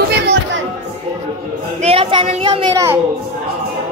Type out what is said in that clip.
तेरा चैनल नहीं है, मेरा है।